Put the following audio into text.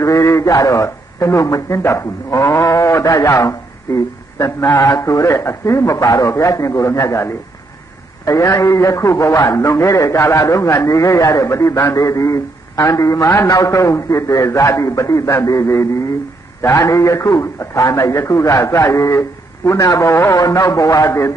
တွေကြတော့ ဒီလိုမရှင်းတတ်ဘူးနော်။ ဒါကြောင့် ဒီတဏှာဆိုတဲ့အစင်းမပါတော့ ဘုရားရှင်ကိုရောမြတ်ကလေ အယံဤယခုဘဝ လွန်ခဲ့တဲ့ကာလတုန်းကနေခဲ့ရတဲ့ပဋိသန္ဓေသည် အန္တိမာနောက်ဆုံးဖြစ်တဲ့ဇာတိပဋိသန္ဓေပေသည် ဒါနေယခုအခါ၌ယခုကစ၍ပုဏ္ဏဘဝနောက်ဘဝသစ်။